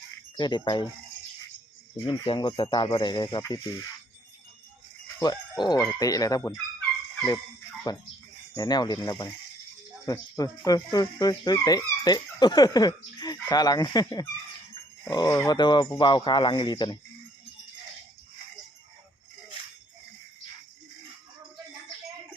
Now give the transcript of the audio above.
เคยได้ไป ได้ยินเสียงรถสตาร์ทบ่ได้เลยครับพี่ปี โอ้ย โอ้ เตะแล้วถ้าพุ่น เล็บพุ่น เนี่ยแนวเล่นแล้วบัดนี้ เฮ้ย เฮ้ย เฮ้ย เฮ้ย เฮ้ย เฮ้ย เตะ เตะ ขาหลัง โอ้ย เพราะแต่ว่าผู้บ่าวขาหลังอีหลีตัวนี้